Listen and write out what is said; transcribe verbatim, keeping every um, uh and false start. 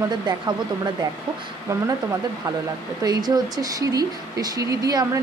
তোমাদের দেখাবো, তোমরা দেখো, আমার মনে হয় তোমাদের ভালো লাগবে। তো এই যে হচ্ছে সিঁড়ি, এই সিঁড়ি দিয়ে আমরা।